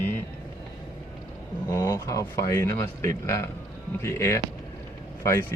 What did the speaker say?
นี้ โอ้เข้าไฟนะมาติดแล้วพี่เอส ไฟสี